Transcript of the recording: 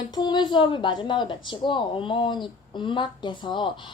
풍물 수업을 마지막을 마치고 엄마께서